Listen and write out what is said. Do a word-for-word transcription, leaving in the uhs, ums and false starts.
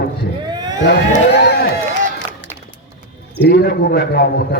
হচ্ছে। তারা এইরকম একটা অবস্থা।